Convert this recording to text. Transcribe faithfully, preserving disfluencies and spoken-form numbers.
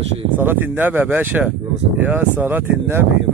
صلاة النبي يا باشا، يا صلاة النبي.